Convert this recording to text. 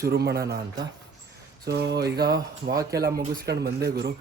ಶುರು ಮಾಡೋಣ ಅಂತ. ಸೊ ಈಗ ವಾಕೆಲ್ಲ ಮುಗಿಸ್ಕೊಂಡು ಬಂದೆ ಗುರು.